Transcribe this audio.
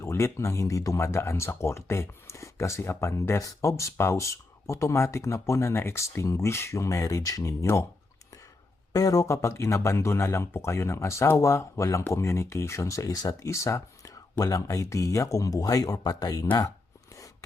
Ulit nang hindi dumadaan sa korte. Kasi upon death of spouse, automatic na po na na-extinguish yung marriage ninyo. Pero kapag inabandona lang po kayo ng asawa, walang communication sa isa't isa, walang idea kung buhay or patay na.